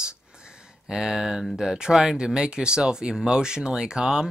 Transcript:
And trying to make yourself emotionally calm.